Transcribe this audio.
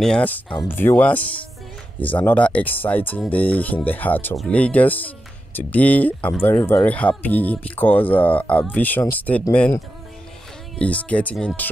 And viewers, it's another exciting day in the heart of Lagos. Today, I'm very, very happy because our vision statement is getting.